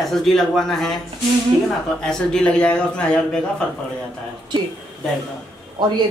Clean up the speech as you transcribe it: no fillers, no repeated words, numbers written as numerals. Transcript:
SSD लगवाना है, ठीक है ना, तो SSD लग जाएगा, उसमें 1000 रुपये का फर्क पड़ जाता है। ठीक। डेल का। और ये।